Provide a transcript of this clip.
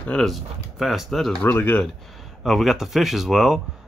That is fast. That is really good. We got the fish as well.